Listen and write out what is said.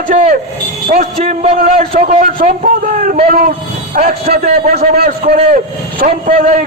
আছে, পশ্চিম বাংলার সকল সম্প্রদায়ের মানুষ একসাথে বসবাস করে সাম্প্রদায়িক।